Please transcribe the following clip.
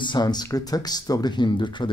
Sanskrit text of the Hindu tradition.